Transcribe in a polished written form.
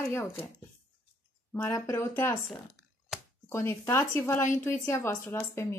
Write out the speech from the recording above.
Ia uite, Marea Preoteasă. Conectați-vă la intuiția voastră, las pe mine.